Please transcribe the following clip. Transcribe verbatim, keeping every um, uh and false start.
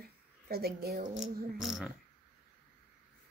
For the gills. Uh-huh.